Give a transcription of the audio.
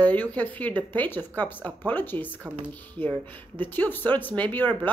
You have here the Page of Cups, apology is coming here. The Two of Swords, maybe you're